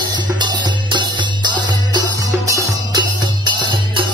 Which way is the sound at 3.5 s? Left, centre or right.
Centre.